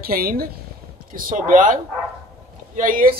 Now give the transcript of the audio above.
Aqui ainda, que sobraram. E aí esse